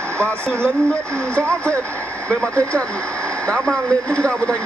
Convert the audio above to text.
Và sự lấn lướt rõ rệt về mặt thế trận đã mang đến cho chúng ta một thành.